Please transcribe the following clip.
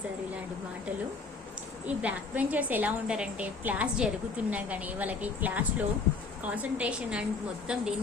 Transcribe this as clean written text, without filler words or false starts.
Sir ఇలాంటి మాటలు. ఈ బ్యాక్ బెంచర్స్ ఎలా ఉంటారంటే, క్లాస్ జరుగుతున్నా కానీ వాళ్ళకి క్లాస్లో కాన్సన్ట్రేషన్ అండ్ మొత్తం దేని.